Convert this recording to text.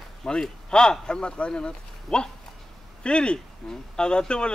Madiga? Haa. Waxba maad qaadanayna. Wah, fiiri, aad hadda.